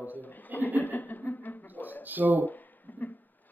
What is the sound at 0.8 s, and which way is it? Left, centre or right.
Chuckle, left.